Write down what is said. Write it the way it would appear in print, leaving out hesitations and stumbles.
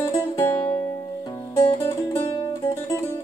(no speech)